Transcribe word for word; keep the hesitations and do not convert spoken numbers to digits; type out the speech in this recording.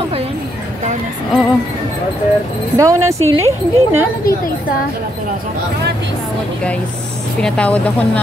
Oo. Daw ng sili? Hindi na. Ano dito isa? Pinatawad guys. Pinatawad ako.